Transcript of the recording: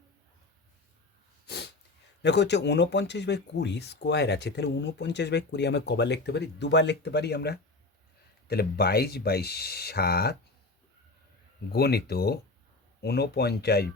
দেখো হচ্ছে 49/20 স্কোয়ার আছে, তাহলে 49/20 আমরা কবার লিখতে পারি? দুবার লিখতে পারি আমরা। তাহলে 22/7 গণিত 49।